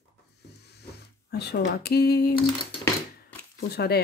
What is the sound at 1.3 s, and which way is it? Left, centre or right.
Speech, left.